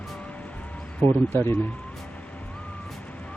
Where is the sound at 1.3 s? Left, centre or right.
Left.